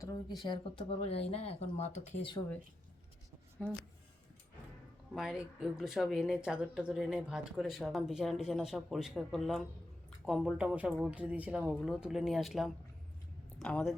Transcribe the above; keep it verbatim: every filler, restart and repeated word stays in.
কতটুকু কি শেয়ার করতে পারবো জানি না। এখন মা তো খেয়ে শোবে। হুম, মায়ের ওগুলো সব এনে চাদর টাদর এনে ভাঁজ করে সব বিছানা টিছানা সব পরিষ্কার করলাম, কম্বল টম্বল সব রোদ্রে দিয়েছিলাম, ওগুলোও তুলে নিয়ে আসলাম। আমাদের।